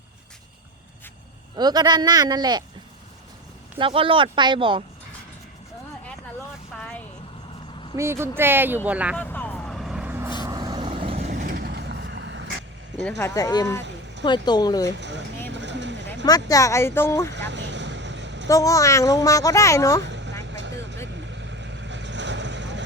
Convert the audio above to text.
เออ ก็ด้านหน้านั่นแหละ เราก็ลอดไปบ่ เออ แอดละลอดไป มีกุญแจอยู่บ่ล่ะ ก็ต่อ นี่นะคะจะเอ็มห้อยตรงเลย แม่มันขึ้นเลยได้ มัดจากไอ้ตรง จับแม่ ตรงออ่างลงมาก็ได้เนาะ นางไปเติมด้วยนี่นะ